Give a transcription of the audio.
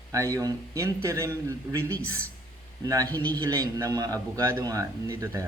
Ay yung interim release na hinihiling ng mga abogado nga ni Duterte.